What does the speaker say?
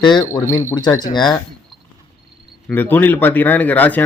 ஒரு மீன் பிடிச்சாச்சுங்க. இந்த தூண்டில் பார்த்தீங்கன்னா எனக்கு ராசியான.